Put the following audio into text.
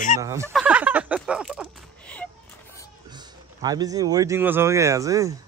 हामी चाहिँ वेटिङमा छौँ क्या यहाँ चाहिँ।